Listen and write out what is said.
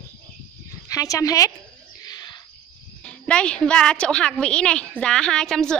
200 hết. Đây, và chậu hạc vĩ này giá 250.